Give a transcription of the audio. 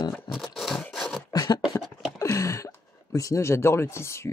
Ou sinon, j'adore le tissu.